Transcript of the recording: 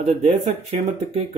அது தேச க்ஷேமத்துக்கே.